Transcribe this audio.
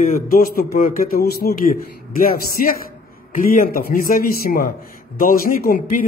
Доступ к этой услуге для всех клиентов, независимо, должник он перед.